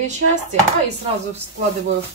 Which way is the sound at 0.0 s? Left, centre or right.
Right.